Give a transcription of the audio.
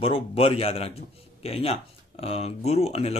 બરોબર યાદ રાખજો કે અહીંયા ગુરુ અને